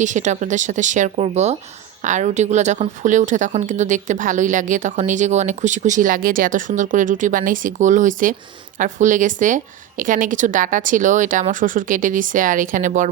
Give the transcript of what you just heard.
সেটা আপনাদের সাথে শেয়ার করব। আর রুটিগুলো যখন ফুলে উঠে তখন কিন্তু দেখতে ভালোই লাগে, তখন নিজেকেও অনেক খুশি খুশি লাগে যে এত সুন্দর করে রুটি বানাইছি, গোল হয়েছে আর ফুলে গেছে। এখানে কিছু ডাটা ছিল, এটা আমার শ্বশুর কেটে দিছে, আর এখানে বড়।